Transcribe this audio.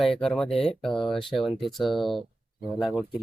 एकरमध्ये शेवंतीचं लागवड केली.